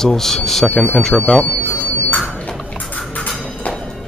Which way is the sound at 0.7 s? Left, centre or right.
Left.